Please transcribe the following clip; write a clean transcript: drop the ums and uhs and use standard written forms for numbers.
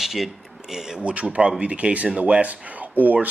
It, which would probably be the case in the West, or